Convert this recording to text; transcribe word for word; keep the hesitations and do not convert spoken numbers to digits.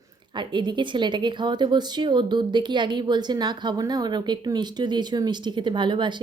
আর এদিকে ছেলেটাকে খাওয়াতে বসছি, ও দুধ দেখি আগেই বলছে না খাবো না। ওরা ওকে একটু মিষ্টিও দিয়েছি, ও মিষ্টি খেতে ভালোবাসে।